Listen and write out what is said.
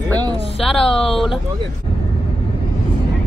Freaking shuttle.